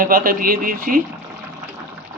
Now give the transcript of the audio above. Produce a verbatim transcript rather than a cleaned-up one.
পাতা দিয়ে দিয়েছি।